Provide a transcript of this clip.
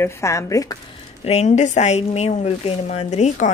Fabric. ரெண்டு சைடுமே உங்களுக்கு இந்த மாதிரி.